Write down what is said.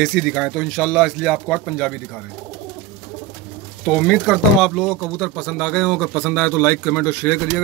देसी दिखाएं, तो इंशाल्लाह इसलिए आपको आज पंजाबी दिखा रहे हैं। तो उम्मीद करता हूँ आप लोगों को कबूतर पसंद आ गए हों। अगर पसंद आए तो लाइक, कमेंट और शेयर करिएगा।